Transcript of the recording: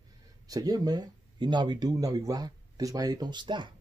Say, yeah, man. You know how we do, now we rock. This why it don't stop.